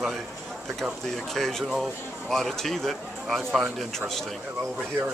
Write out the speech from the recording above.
I pick up the occasional oddity that I find interesting. Over here